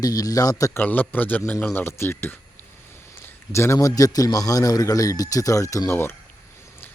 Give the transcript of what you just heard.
ഇല്ലാത്ത കള്ളപ്രചരണങ്ങൾ നടത്തിയിട്ട് ജനമധ്യത്തിൽ മഹാനവറുകളെ ഇടിച്ചു താഴ്ത്തുന്നവർ.